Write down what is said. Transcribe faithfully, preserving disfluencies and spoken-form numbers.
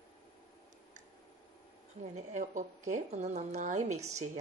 അങ്ങനെ ഒക്കെ ഒന്ന് നന്നായി മിക്സ് ചെയ്യാം.